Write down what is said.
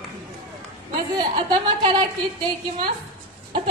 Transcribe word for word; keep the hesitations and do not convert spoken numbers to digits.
まず頭から切っていきます。